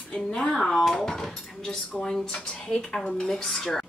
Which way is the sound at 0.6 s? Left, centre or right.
Centre.